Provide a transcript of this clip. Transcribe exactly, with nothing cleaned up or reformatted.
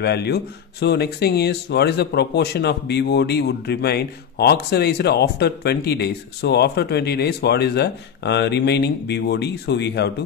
Value. So next thing is, what is the proportion of B O D would remain oxidized after twenty days? So after twenty days, what is the uh, remaining B O D? So we have to